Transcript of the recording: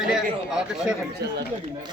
আমাদের শেষ।